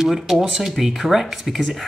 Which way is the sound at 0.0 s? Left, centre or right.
Centre.